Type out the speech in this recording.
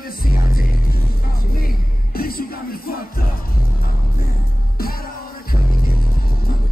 Bitch, you got me fucked up.